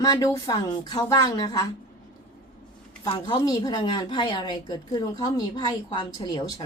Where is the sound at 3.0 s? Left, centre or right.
Centre.